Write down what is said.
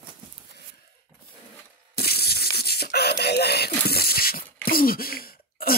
Oh, my leg!